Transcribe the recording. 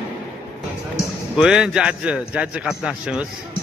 Bu eng jajji qatnashchimiz.